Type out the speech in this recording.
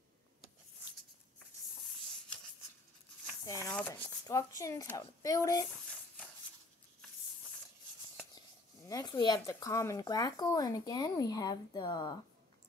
Then all the instructions, how to build it. Next we have the common Grackle, and again we have the